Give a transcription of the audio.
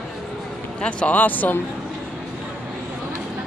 That's awesome.